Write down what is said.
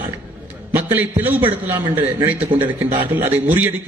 மக்களை பிளவுபடுத்தலாம் என்று நினைத்துக் கொண்டிருக்கின்றார்கள். அதை முறியடிக்க.